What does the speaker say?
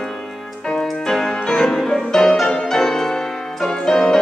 (no speech)